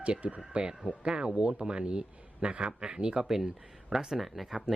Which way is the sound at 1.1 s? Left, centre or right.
Right.